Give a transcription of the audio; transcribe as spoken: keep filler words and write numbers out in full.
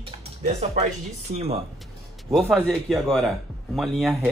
Dessa parte de cima, ó. Vou fazer aqui agora uma linha reta.